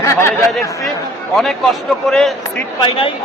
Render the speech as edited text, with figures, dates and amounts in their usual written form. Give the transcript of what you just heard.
হলে যাই দেখছি অনেক কষ্ট করে সিট পাই নাই।